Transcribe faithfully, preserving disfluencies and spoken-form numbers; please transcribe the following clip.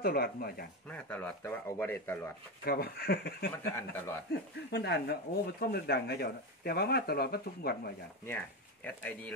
ตลอดบ่อาจารย์ มาตลอดแต่ว่าเอาบ่ได้ตลอด ครับ มันก็อันตลอด มันอ่านเนาะโอ้มันท่อมดังๆนะเจ้าเนาะแต่ว่ามาตลอดมาทุกงวดบ่อาจารย์ เนี่ย S I D.